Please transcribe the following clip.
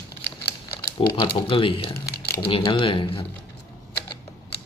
ปูผัดผงกะหรี่ผงอย่างนั้นเลยครับ